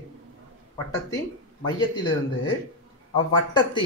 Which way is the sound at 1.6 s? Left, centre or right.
Centre.